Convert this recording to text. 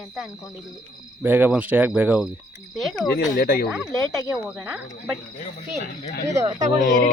ಅಂತ ಅನ್ಕೊಂಡಿದೀವಿ. ಬೇಗ ಬಂದು ಸ್ಟೇ ಆಗಿ ಬೇಗ ಹೋಗಿ. ಬೇಗ. ಏನಿಲ್ಲ, ಲೇಟಾಗಿ ಹೋಗಿ. ಲೇಟಾಗೆ ಹೋಗೋಣ, ಬಟ್ ಫೀಲ್ ಇದು ತಗೊಳ್ಳಿ ಎರಡು.